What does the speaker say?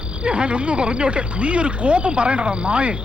ഞാനൊന്ന് പറഞ്ഞോട്ടെ. നീ ഒരു കോപ്പും പറയണ്ടടാ നായേ.